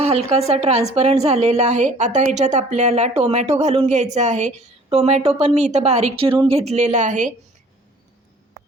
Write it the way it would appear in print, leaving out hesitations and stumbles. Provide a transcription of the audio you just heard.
हलकासा ट्रान्सपरंट झालेला आहे. आता ह्याच्यात आपल्याला टोमॅटो घालून घ्यायचा आहे. टोमॅटो पण मी इथं बारीक चिरून घेतलेला आहे.